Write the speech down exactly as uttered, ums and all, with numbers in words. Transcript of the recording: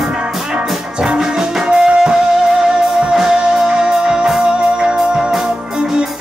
I got tons of love and it.